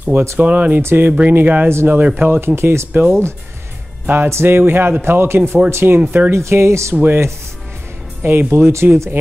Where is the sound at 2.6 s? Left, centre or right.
Right.